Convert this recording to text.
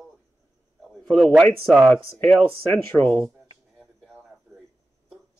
For the White Sox, AL Central.